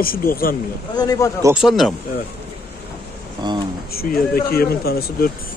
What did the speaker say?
Şu 90 milyon. 90 lira mı? Evet. Ha. Şu yerdeki yemin tanesi 400.